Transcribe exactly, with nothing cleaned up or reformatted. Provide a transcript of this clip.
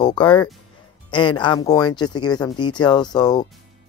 Folk Art, and I'm going just to give it some details. So.